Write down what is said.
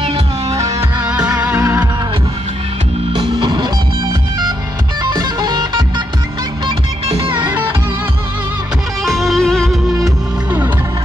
(no speech)